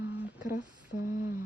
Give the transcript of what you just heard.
Краса.